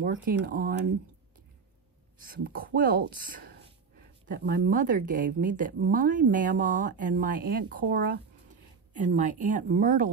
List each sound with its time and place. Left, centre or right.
0.0 s a woman's voice: right
2.1 s a woman's voice: right